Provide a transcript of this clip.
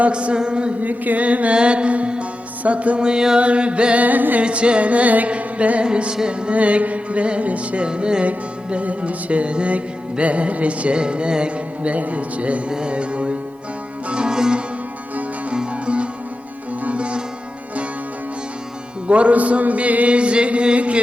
Baksın hükümet, satılıyor berçenek, berçenek, berçenek, berçenek, berçenek, berçenek oy. Korusun bizi.